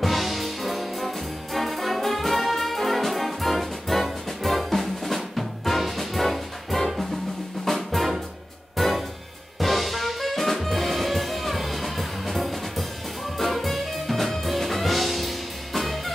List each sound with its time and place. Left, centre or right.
0.0 s music: centre